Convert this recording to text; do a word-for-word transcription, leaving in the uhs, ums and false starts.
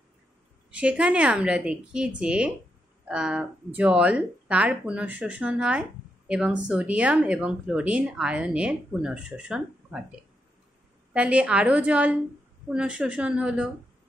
সেখানে আমরা দেখি যে জল তার পুনঃশোষণ হয় এবং সোডিয়াম এবং ক্লোরিন আয়নের পুনঃশোষণ ঘটে। তাহলে আরও জল পুনঃশোষণ হলো।